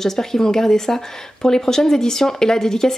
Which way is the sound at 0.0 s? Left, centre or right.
Centre.